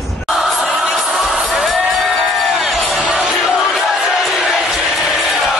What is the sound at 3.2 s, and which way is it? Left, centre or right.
Crowd, centre.